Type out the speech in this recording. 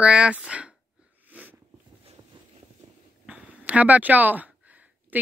Grass. How about y'all? Do